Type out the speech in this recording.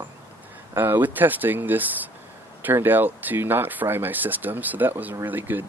With testing, this turned out to not fry my system, so that was a really good